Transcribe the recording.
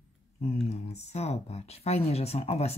No, zobacz. Fajnie, że są oba.